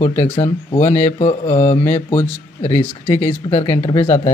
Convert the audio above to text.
Protection, one app may pose risk, ठीक है, इस प्रकार का इंटरफेस आता है।